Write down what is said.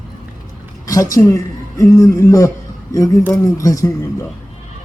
가치 있는 일로 여긴다는 것입니다.